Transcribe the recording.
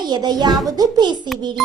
எதையாவது பேசிவிடு.